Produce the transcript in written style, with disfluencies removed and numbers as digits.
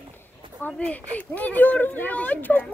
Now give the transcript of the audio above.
Abi gidiyoruz ya, çok.